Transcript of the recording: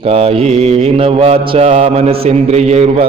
കായേന വാചാ മനസേന്ദ്രിയൈർവാ.